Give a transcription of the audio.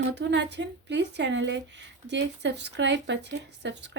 নতুন আছেন, প্লিজ চ্যানেলে যে সাবস্ক্রাইব আছে, সাবস্ক্রাইব।